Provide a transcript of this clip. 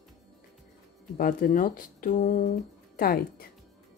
but not too tight.